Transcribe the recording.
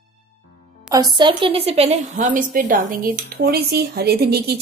और सर्व करने से पहले हम इस पे डाल देंगे थोड़ी सी हरे धनिया की।